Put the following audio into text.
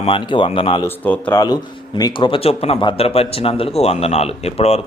నామానికి వందనాలు, స్తోత్రాలు. మీ కృప చొప్పున భద్రపరిచినందుకు వందనాలు. ఇప్పటివరకు.